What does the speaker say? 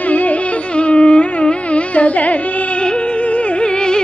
ತದರಿ.